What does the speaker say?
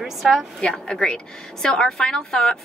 Stuff. Yeah, agreed. So our final thought